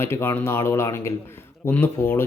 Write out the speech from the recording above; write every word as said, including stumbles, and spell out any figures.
കാണുന്ന ആളുകളാണെങ്കിൽ ഒന്ന് ഫോളോ.